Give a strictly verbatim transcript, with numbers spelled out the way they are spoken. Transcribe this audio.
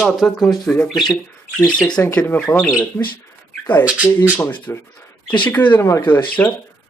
Rahat rahat konuşturuyor. Yaklaşık bir seksen kelime falan öğretmiş. Gayet de iyi konuşturur. Teşekkür ederim arkadaşlar.